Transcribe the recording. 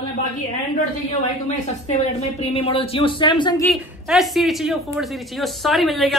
बाकी एंड्रॉइड चाहिए भाई तुम्हें सस्ते बजट में प्रीमियम मॉडल चाहिए, सैमसंग की S series चाहिए, 4 सीरीज चाहिए, सारी मिल जाएगी।